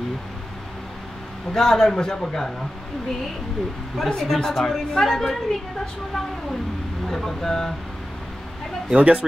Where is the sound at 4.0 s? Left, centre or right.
Centre.